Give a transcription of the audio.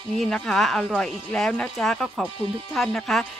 นี่นะคะ อร่อยอีกแล้วนะจ๊ะก็ขอบคุณทุกท่านนะคะ